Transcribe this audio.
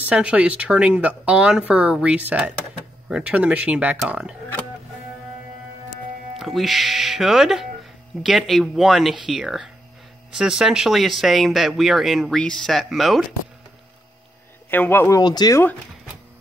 Essentially is turning the on for a reset. We're going to turn the machine back on. We should get a 1 here. This essentially is saying that we are in reset mode. And what we will do